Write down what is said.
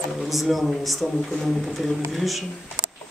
Розглянули стан виконання попередніх рішень.